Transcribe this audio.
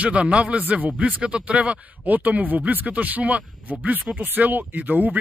Да навлезе во блиската трева, оттаму во блиската шума, во блиското село и да уби.